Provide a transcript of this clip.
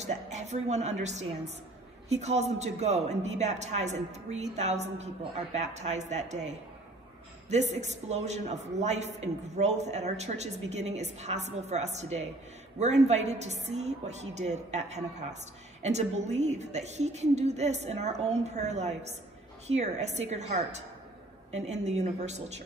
That everyone understands. He calls them to go and be baptized, and 3,000 people are baptized that day. This explosion of life and growth at our church's beginning is possible for us today. We're invited to see what he did at Pentecost and to believe that he can do this in our own prayer lives here at Sacred Heart and in the Universal Church.